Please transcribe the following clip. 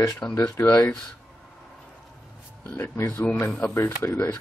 On this device. Let me zoom in a bit so you guys